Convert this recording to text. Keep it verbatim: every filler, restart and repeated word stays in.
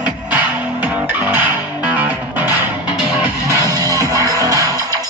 (no speech)